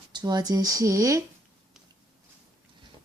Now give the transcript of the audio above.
주어진 식.